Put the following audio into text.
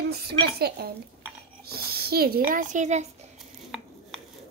And smush it in. Here, do you guys see this?